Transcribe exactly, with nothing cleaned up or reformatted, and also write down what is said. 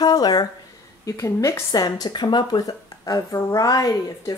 Color, you can mix them to come up with a variety of different.